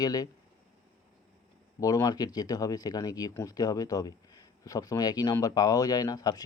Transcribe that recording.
গেলে বড় মার্কেট যেতে হবে, সেখানে গিয়ে খুঁজতে হবে। তবে সবসময় একই নাম্বার পাওয়াও যায় না।